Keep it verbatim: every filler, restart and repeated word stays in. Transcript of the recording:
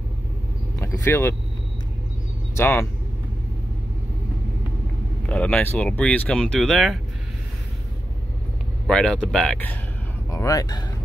I can feel it. It's on. Got a nice little breeze coming through there. Right out the back. All right.